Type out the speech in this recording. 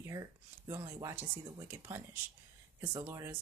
Hurt. You only watch and see the wicked punished, because the Lord is.